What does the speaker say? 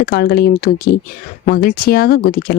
கால்களையும் தூக்கி மகிழ்ச்சியாக குதிக்கலாம்.